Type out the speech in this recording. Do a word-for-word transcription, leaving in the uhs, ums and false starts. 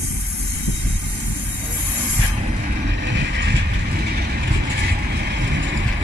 (no speech)